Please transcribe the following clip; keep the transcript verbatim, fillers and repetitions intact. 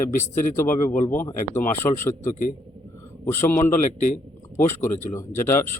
বিস্তারিতভাবে বলবো একদম আসল সত্য কি। উৎসব মণ্ডল একটি পোস্ট করেছিল যেটা।